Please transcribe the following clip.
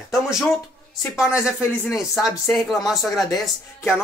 Tamo junto. Se pra nós é feliz e nem sabe, sem reclamar, só agradece que a